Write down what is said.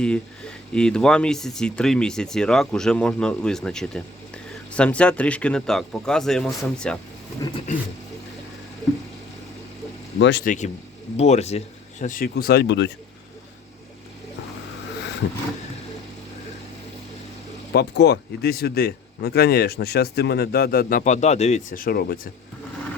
І 2 місяці, і 3 місяці рак уже можна визначити. Самця трішки не так. Показуємо самця. Бачите, які борзі. Зараз ще й кусать будуть. Папко, іди сюди. Ну, звісно, зараз ти мене да-да напада, дивіться, що робиться.